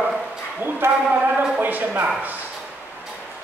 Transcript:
Uhdahn pahn ale pweise mahs.